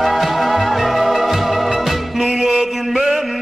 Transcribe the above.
No other man.